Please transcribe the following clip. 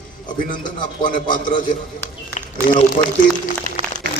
અભિનંદન આપવાને પાત્ર છે. અહીંયા ઉપસ્થિત.